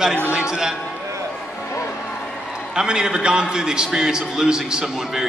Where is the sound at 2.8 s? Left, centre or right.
Centre.